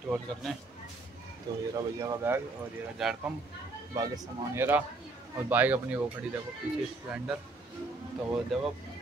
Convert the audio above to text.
Petrol करने। तो ये रहा भैया का बैग और ये रहा जेट पंप, बाकी सामान ये रहा। और बाइक अपनी वो खड़ी देखो पीछे स्प्लेंडर। तो वो देखो।